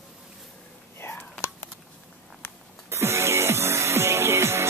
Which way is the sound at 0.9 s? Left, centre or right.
Left.